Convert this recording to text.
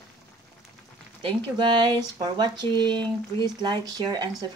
Thank you guys for watching. Please like, share, and subscribe.